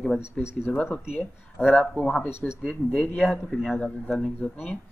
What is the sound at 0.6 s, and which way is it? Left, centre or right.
Speech, left.